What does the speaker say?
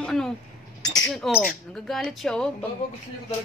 Ano. Yan, oh. Nagagalit siya, oh. Baba, gusto niyo ko talaga.